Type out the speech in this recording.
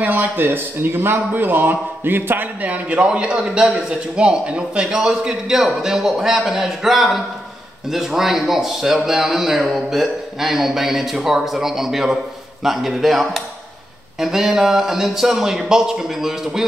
In like this, and you can mount the wheel on, you can tighten it down and get all your ugga duggas that you want, and you'll think, oh, it's good to go. But then what will happen as you're driving, and this ring is gonna settle down in there a little bit. I ain't gonna bang it in too hard because I don't want to be able to not get it out. And then suddenly your bolt's gonna be loose, the wheel